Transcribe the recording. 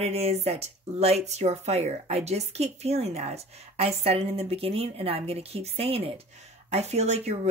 It is that lights your fire. I just keep feeling that. I said it in the beginning and I'm going to keep saying it. I feel like you're